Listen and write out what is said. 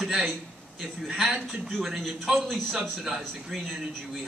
Today, if you had to do it and you totally subsidize the green energy we